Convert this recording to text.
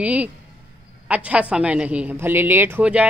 अच्छा समय नहीं है, भले लेट हो जाए।